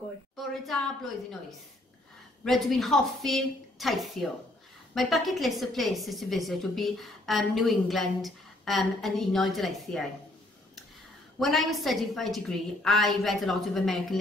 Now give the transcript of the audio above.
Bore da, blwyddyn 8. Rydw i'n hoffi teithio. My bucket list of places to visit would be New England and Unol Daleithiau. When I was studying for my degree, I read a lot of American